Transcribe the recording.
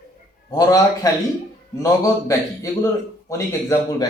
ভরা খালি, নগদ বাকি, এগুলোর অনেক এক্সাম্পল।